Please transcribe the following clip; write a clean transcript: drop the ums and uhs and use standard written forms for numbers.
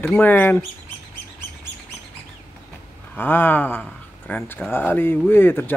Spiderman. Ah, keren sekali. Wih, terjatuh.